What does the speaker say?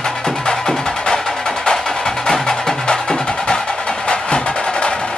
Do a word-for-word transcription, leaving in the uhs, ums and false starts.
(no speech)